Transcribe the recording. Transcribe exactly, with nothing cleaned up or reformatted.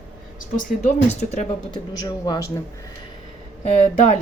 З послідовністю треба бути дуже уважним. Далі.